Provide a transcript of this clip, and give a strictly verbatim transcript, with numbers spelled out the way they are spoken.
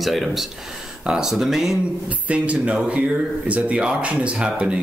Items. Uh, so the main thing to know here is that the auction is happening.